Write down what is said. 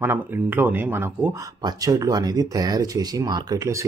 మనం ఇంట్లోనే మనకు పచ్చళ్ళు అనేది తయారు చేసి మార్కెట్లో.